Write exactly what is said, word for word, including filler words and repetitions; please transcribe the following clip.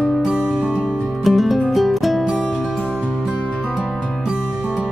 (no speech)